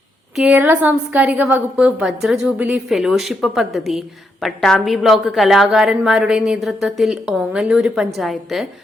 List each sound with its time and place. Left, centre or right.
0.3 s a woman's voice: centre